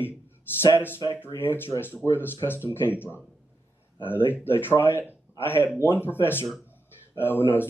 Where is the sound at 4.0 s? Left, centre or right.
Left.